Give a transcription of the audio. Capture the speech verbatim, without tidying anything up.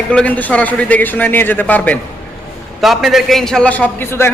এগুলো কিন্তু সরাসরি দেখে শুনে নিয়ে যেতে পারবেন। তো আপনাদেরকে ইনশাল্লাহ সব কিছু দেখা।